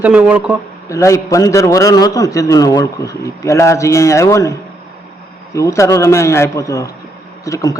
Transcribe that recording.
તમે ઓળખો? એટલે એ 15 વર્ષનો હતો ને તેદુનો ઓળખું છું. એ પહેલાં જે અહીંયા આવ્યો ને એ ઉતારો તમે અહીંયા આપ્યો હતો ત્રિકમ.